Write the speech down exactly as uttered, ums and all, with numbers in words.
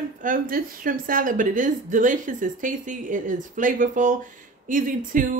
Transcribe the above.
Of this shrimp salad, but it is delicious, it's tasty, it is flavorful, easy to